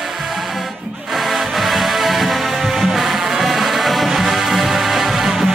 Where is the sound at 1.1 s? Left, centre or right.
Centre.